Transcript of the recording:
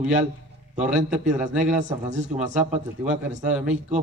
Fluvial Torrente Piedras Negras, San Francisco Mazapa, Teotihuacán, Estado de México.